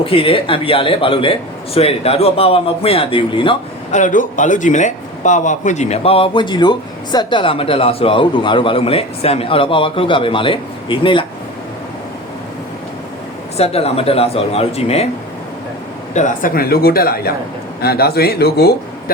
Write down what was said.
Okay တယ် ampere လည်းဘာလို့လဲဆွဲတယ်ဒါတို့က power မဖွင့်ရသေးဘူးလေနော်အဲ့တော့တို့ဘာလို့ကြည့်မလဲ power ဖွင့်ကြည့်မယ်။ Power ဖွင့်ကြည့်လို့စက်တက်လာမတက်လာဆိုတော့တို့ငါတို့ဘာလို့မလဲစမ်းမယ်အဲ့တော့ power ခလုတ်ကပဲမှာလဲဒီနှိပ်လိုက်စက်တက်လာမတက်လာဆိုတော့ငါတို့ကြည့်မယ်တက်လာစက်ခရင် logo တက်လာပြီလား။အဲဒါဆိုရင် logo။